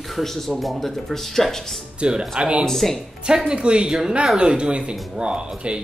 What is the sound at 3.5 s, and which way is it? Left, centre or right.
Speech, right.